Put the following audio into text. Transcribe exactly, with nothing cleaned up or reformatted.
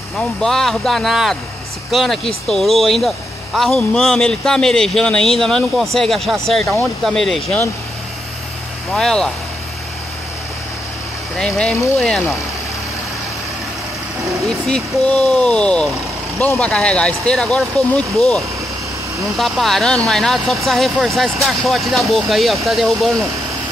Mas um barro danado. Esse cano aqui estourou ainda. Arrumamos, ele tá merejando ainda. Nós não conseguimos achar certo aonde tá merejando. Olha lá. O trem vem moendo, ó. E ficou bom pra carregar. A esteira agora ficou muito boa. Não tá parando mais nada, só precisa reforçar esse caixote da boca aí, ó, que tá derrubando.